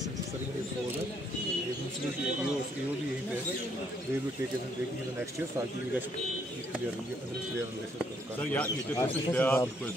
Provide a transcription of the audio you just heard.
Sir, ये municipality EO भी यहीं पे है। They will be taking in the next year, ताकि ये गژھِ क्लियर, ये अंदर क्लियर। सर, या।